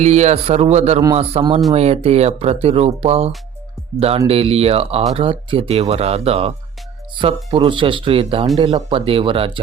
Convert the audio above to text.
ಇಲ್ಲಿಯ ಸರ್ವಧರ್ಮ ಸಮನ್ವಯತೆಯ ಪ್ರತಿರೂಪ ದಾಂಡೇಲಿಯ ಆರಾಧ್ಯ ದೇವರಾದ ಸತ್ಪುರುಷ ಶ್ರೀ ದಾಂಡೇಲಪ್ಪ ದೇವರ.